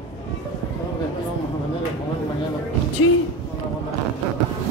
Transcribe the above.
Creo que aquí vamos a venir a comer mañana. Sí.